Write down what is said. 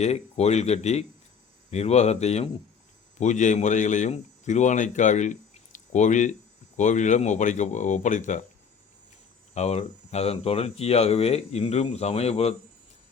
கோயில் கட்டி நிர்வாகத்தையும் பூஜை முறைகளையும் திருவானைக்காவில் கோவிலிடம் ஒப்படைத்தார். அவர் அதன் தொடர்ச்சியாகவே இன்றும் சமயபுர.